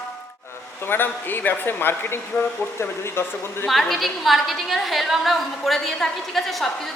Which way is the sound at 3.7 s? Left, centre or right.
Centre.